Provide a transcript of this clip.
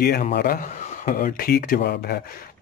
ये हमारा ठीक जवाब है।